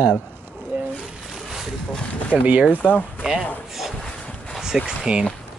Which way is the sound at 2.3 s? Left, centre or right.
Right.